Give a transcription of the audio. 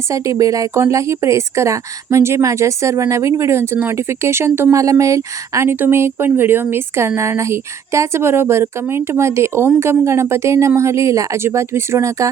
साठी bell आयकॉनलाही press करा, म्हणजे माझ्या सर्व नवीन व्हिडिओंचं नोटिफिकेशन तुम्हाला मिळेल आणि तुम्ही एक पण व्हिडिओ मिस करणार नाही. त्याचबरोबर कमेंटमध्ये ओम गम गणपते नमः लिहिला अजिबात विसरू नका.